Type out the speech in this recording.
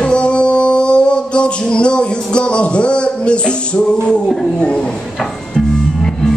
Oh, don't you know you're gonna hurt me so?